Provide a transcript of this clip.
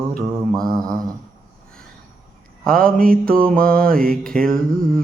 মা, আমি তোমায় খেল।